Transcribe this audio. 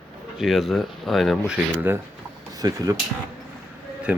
Cihazı aynen bu şekilde sökülüp.